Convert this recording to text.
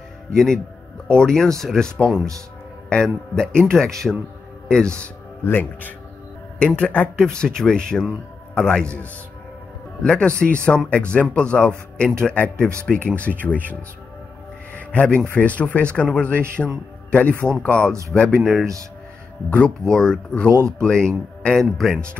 Yani audience response and the interaction is linked. Interactive situation arises. Let us see some examples of interactive speaking situations. Having face-to-face conversation, telephone calls, webinars, group work, role playing, and brainstorming.